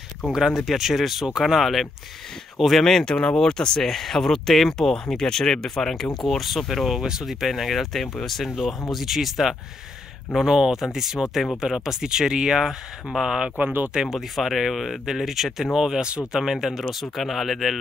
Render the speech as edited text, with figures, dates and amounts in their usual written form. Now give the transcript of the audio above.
con grande piacere il suo canale. Ovviamente una volta, se avrò tempo, mi piacerebbe fare anche un corso, però questo dipende anche dal tempo. Io, essendo musicista, non ho tantissimo tempo per la pasticceria, ma quando ho tempo di fare delle ricette nuove assolutamente andrò sul canale.